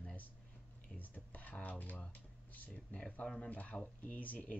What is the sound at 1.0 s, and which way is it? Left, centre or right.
Speech, left.